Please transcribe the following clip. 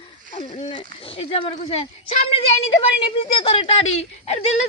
এই যে আমার কইছেন সামনে দিয়ে নিতে পারি না, পিছ দিয়ে তোরে টাড়ি। এটা দিলে।